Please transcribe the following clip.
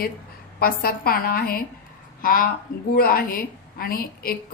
5-7 पानं आहे, हा गूळ आहे आणि एक.